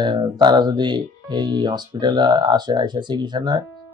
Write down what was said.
তারা যদি এই হসপিটালে আসে, আইসা চিকিৎসা নেয়।